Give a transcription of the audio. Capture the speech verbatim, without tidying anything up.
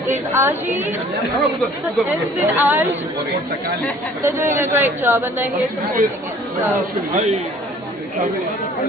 Is Aji ends in Aj. They're doing a great job and they're here supporting it. So.